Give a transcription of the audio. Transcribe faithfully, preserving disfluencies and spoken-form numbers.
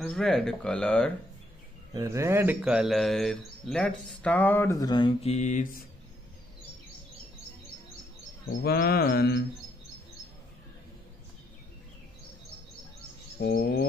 Red color, red color. Let's start drawing, kids. One, four.